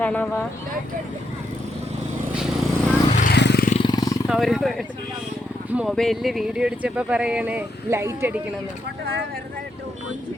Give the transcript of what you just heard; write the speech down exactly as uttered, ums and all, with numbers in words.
കാണാവാ. അവര് മൊബൈലിൽ വീഡിയോ അടിച്ചപ്പോ പറയണേ ലൈറ്റ് അടിക്കണമെന്ന്.